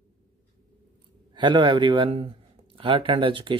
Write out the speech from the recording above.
Hello everyone, Art and Education.